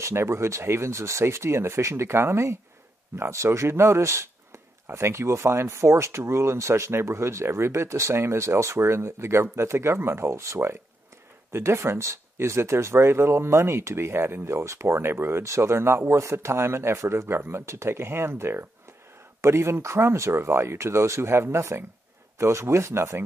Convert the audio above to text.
Neighborhoods havens of safety and efficient economy? Not so you'd notice. I think you will find force to rule in such neighborhoods every bit the same as elsewhere that the government holds sway. The difference is that there's very little money to be had in those poor neighborhoods, so they're not worth the time and effort of government to take a hand there. But even crumbs are of value to those who have nothing. Those with nothing.